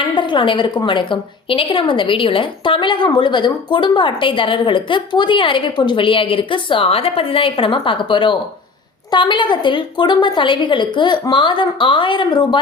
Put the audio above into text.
நண்பர்கள் அனைவருக்கும் வணக்கம். இன்னைக்கு நம்ம இந்த வீடியோல தமிழகம் முழுவதும் குடும்ப அட்டைதாரர்களுக்கு புதிய அறிவிப்பு ஒன்று வெளியாகி இருக்கு. ஸோ அதை பத்தி தான் இப்ப நம்ம பார்க்க போறோம். தமிழகத்தில் குடும்ப தலைவிகளுக்கு மாதம் 1000 ரூபாய்.